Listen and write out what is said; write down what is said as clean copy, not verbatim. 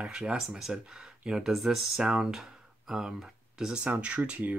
I actually asked them, I said, you know, does this sound true to you?